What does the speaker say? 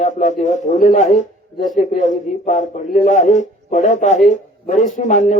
आपला देह ठेवलेला आहे. जसे क्रियाविधी पार पडलेला आहे, पडत आहे. बरीचशी मान्य.